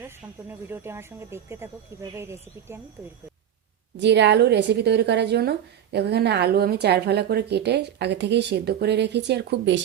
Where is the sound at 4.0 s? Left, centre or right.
Right.